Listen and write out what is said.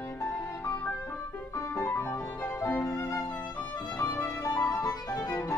(no speech)